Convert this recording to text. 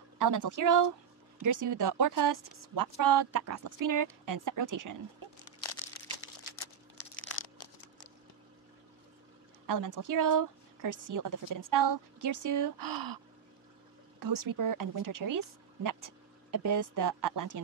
Elemental Hero, Girsu the Orcust, Swap Frog, That Grass Looks Greener, and Set Rotation. Elemental Hero, Cursed Seal of the Forbidden Spell, Girsu, Ghost Reaper and Winter Cherries, Nept Abyss the Atlantean.